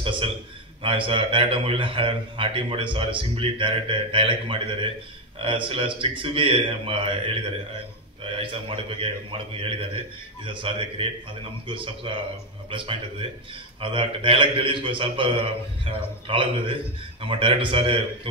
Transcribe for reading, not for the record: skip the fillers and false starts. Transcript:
Special. ನಾ ಸಹ director ಮೂವಿಲ acting ಮಾಡಿ sir simply direct dialogue ಮಾಡಿದ್ದಾರೆ. ಸಿಲ ಸ್ಟ್ರಿಕ್ಸ್ ಭೀ ಹೇಳಿದ್ದಾರೆ, ಐಸಾ ಮಾಡೋ ಬಗ್ಗೆ ಹೇಳಿದ್ದಾರೆ. ಇದು ಸರ್ ಗ್ರೇಟ್. ಅದು ನಮಗೂ ಸ್ವಲ್ಪ ಪ್ಲಸ್ ಪಾಯಿಂಟ್ ಇದೆ. ಅದು ಡೈಲಾಗ್ ಡೆಲಿವರಿ ಸ್ವಲ್ಪ ಪ್ರಾಬ್ಲಮ್ ಇದೆ. ನಮ್ಮ ಡೈರೆಕ್ಟರ್ ಸರ್.